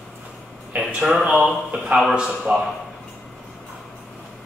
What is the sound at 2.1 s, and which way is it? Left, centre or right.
Speech, centre.